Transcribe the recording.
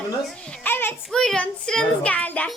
Evet, buyurun, sıranız geldi.